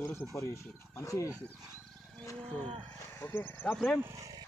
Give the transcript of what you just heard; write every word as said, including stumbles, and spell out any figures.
కూడా సూపర్ చేసారు, మంచిగా చేసారు. సో ఓకే రా ప్రేమ్.